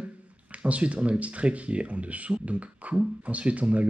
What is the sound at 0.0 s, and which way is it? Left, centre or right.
Speech, right.